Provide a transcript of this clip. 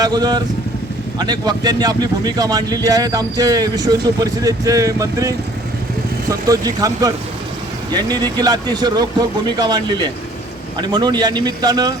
अगोदर अनेक वक्त्यांनी आपली भूमिका मांडलेली आहे. आमचे विश्व हिंदू परिषदेचे मंत्री संतोषजी खामकर यांनी देखील अतिशय रोखठोक भूमिका मांडलेली आहे आणि म्हणून या निमित्तानं.